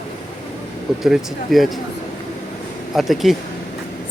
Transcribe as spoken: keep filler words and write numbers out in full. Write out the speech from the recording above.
По тридцять п'ять. А такі?